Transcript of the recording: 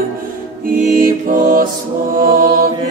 I posłowie.